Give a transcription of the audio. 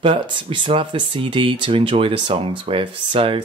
But we still have the CD to enjoy the songs with, so